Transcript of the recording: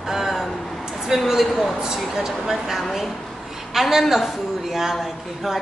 It's been really cool to catch up with my family. And then the food, yeah, like, you know, I